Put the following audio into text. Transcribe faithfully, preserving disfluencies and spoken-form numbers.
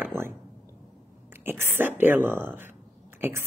Accept their love. Accept.